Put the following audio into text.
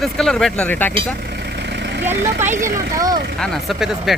Colour भेटला रे टाकीचा. Yellow पाहिजे नव्हता हो. हा ना, सफेदच भेट.